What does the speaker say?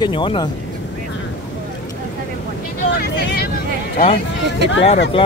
Pequeñona. Ah, sí, claro, claro.